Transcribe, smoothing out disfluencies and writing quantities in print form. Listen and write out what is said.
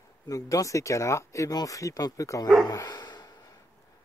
Donc dans ces cas-là, eh ben on flippe un peu quand même.